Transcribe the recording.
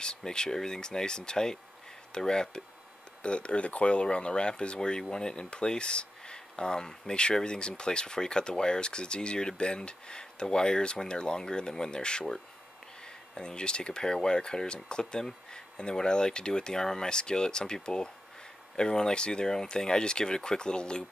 Make sure everything's nice and tight. The wrap, or the coil around the wrap is where you want it in place. Make sure everything's in place before you cut the wires, because it's easier to bend the wires when they're longer than when they're short. And then you just take a pair of wire cutters and clip them. And then what I like to do with the arm of my skillet, some people, everyone likes to do their own thing. I just give it a quick little loop.